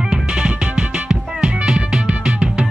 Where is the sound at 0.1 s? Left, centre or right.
Right.